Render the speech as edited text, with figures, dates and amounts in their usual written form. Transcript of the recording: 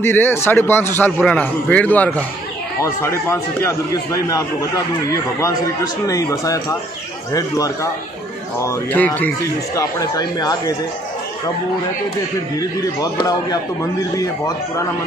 मंदिर है 550 साल पुराना भेंट द्वार का। और 550 क्या दुर्गेश भाई, मैं आपको बता दूं, ये भगवान श्री कृष्ण ने ही बसाया था भेंट द्वार का। और यहाँ ठीक। उसका अपने टाइम में आ गए थे, तब वो रहते थे, फिर धीरे धीरे बहुत बड़ा हो गया। अब तो मंदिर भी है, बहुत पुराना मंदिर।